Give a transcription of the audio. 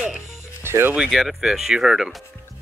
Till we get a fish. You heard him.